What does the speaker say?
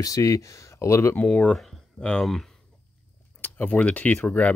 See a little bit more of where the teeth were grabbing.